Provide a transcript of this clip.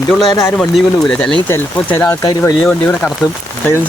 വണ്ടിയുള്ള കാരണം ആരും വണ്ടിയും കൊണ്ട് പോകില്ല. അല്ലെങ്കിൽ ചിലപ്പോൾ ചില ആൾക്കാർ വലിയ വണ്ടി കൂടെ കടത്തും.